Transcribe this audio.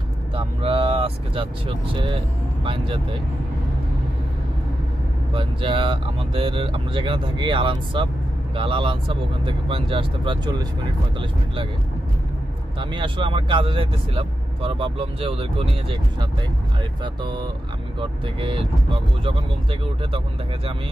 তো আমরা আজকে যাচ্ছি হচ্ছে পাঞ্জাতে। পাঞ্জা আমরা যেখানে থাকি আলানসাব, গালা আলানসাব, ওখান থেকে পাঞ্জা আসতে প্রায় 40 মিনিট 45 মিনিট লাগে। তো আমি আসলে আমার কাজে যাইতেছিলাম, পরে ভাবলাম যে ওদেরকেও নিয়ে যাই একটু সাথে। আরিফা তো আমি ঘর থেকে, ও যখন ঘুম থেকে উঠে তখন দেখা যায় আমি।